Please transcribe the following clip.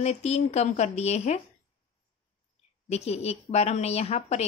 हमने 3 कम कर दिए हैं। देखिए एक बार हमने यहाँ पर,